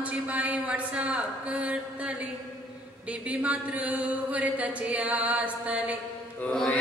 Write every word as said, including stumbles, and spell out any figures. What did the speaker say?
By WhatsApp करताली, DP मात्र होरेताची आसताली.